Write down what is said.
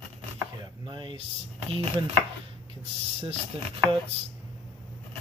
You have nice, even, consistent cuts.